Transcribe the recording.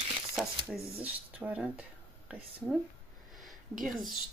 Ssarsex di zzect, twarant, qa yesmed. Ggiɣ zzect.